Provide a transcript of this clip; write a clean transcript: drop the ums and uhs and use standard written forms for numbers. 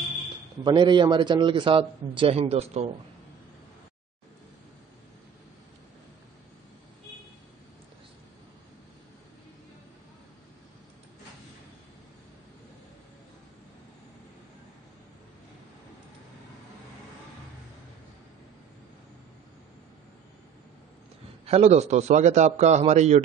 बने रहिए हमारे चैनल के साथ। जय हिंद दोस्तों। हेलो दोस्तों, स्वागत है आपका हमारे यूट्यूब।